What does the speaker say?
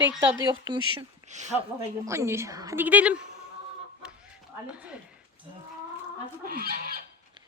Pek tadı yoktumuşum. Anne, hadi gidelim.